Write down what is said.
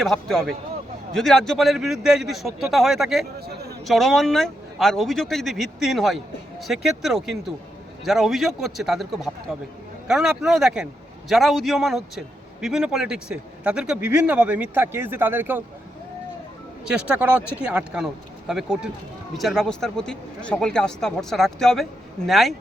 ভাবতে হবে। যদি রাজ্যপালের বিরুদ্ধে যদি সত্যতা হয়ে থাকে চরম অন্যায়, আর অভিযোগটা যদি ভিত্তিহীন হয়, সেক্ষেত্রেও কিন্তু যারা অভিযোগ করছে তাদেরকেও ভাবতে হবে। কারণ আপনারাও দেখেন, যারা উদীয়মান হচ্ছেন বিভিন্ন পলিটিক্সে, তাদেরকে বিভিন্নভাবে মিথ্যা কেস দিয়ে তাদেরকেও চেষ্টা করা হচ্ছে কি আটকানোর। তবে কঠিন বিচার ব্যবস্থার প্রতি সকলকে আস্থা ভরসা রাখতে হবে, ন্যায়।